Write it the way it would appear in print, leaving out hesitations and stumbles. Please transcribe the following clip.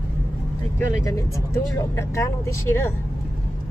Tay chưa là cho nên chị tú rộng đặt cá nó tí xí đó.